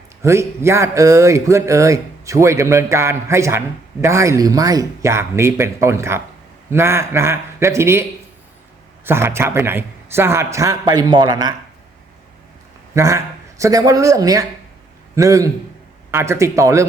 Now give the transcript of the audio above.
เฮ้ยญาติเอ่ยเพื่อนเอ่ยช่วยดำเนินการให้ฉันได้หรือไม่อย่างนี้เป็นต้นครับนะฮะและทีนี้ สหัชชะไปไหน สหัชชะไปมรณะ นะฮะแสดงว่าเรื่องนี้ หนึ่งอาจจะติดต่อเรื่อง